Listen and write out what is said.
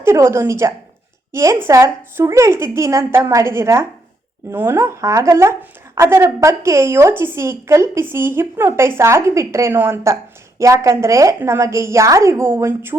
ಇರೋದು ನಿಜ. ಏನು ಸರ್, ಸುಳ್ಳು ಹೇಳ್ತಿದ್ದೀನಂತ ಮಾಡಿದ್ದೀರಾ? ನೋನೋ, ಹಾಗಲ್ಲ. ಅದರ ಬಗ್ಗೆ ಯೋಚಿಸಿ ಕಲ್ಪಿಸಿ ಹಿಪ್ನೋಟೈಸ್ ಆಗಿಬಿಟ್ರೇನೋ ಅಂತ. ಯಾಕಂದರೆ ನಮಗೆ ಯಾರಿಗೂ ಒಂಚೂರು.